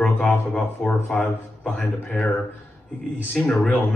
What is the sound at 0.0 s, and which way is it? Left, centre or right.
A man's voice, left.